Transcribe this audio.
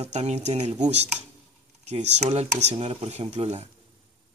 También tiene el boost, que solo al presionar, por ejemplo, la